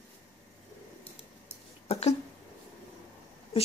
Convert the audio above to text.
Bakın.